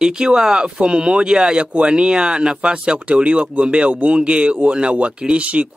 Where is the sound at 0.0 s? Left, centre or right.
Centre.